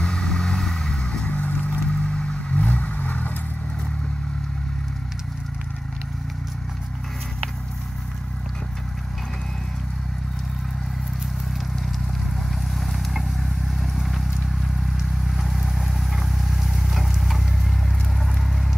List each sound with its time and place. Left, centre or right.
0.0 s vehicle: centre
1.2 s vehicle: left
2.6 s vehicle: left
12.8 s vehicle: centre